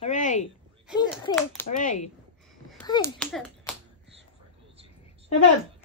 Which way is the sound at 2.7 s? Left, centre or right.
Centre.